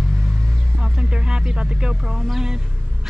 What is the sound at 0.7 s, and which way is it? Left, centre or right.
Music, centre.